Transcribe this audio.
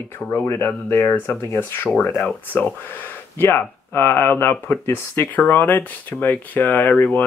Corroded under there, something has shorted out. So yeah, I'll now put this sticker on it to make everyone